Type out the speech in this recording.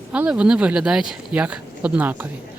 Але вони виглядають як однакові.